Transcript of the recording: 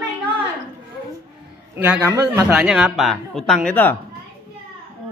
Nggak, kamu masalahnya ngapa? Utang itu?